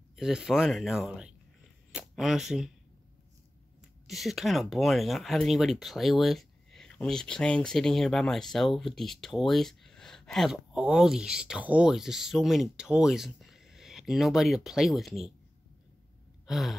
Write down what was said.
Is it fun or no? Like, honestly, this is kind of boring. I don't have anybody to play with. I'm just playing, sitting here by myself with these toys. I have all these toys. There's so many toys and nobody to play with me.